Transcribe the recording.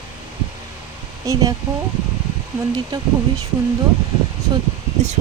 এই দেখো মন্দিরটা খুবই সুন্দর।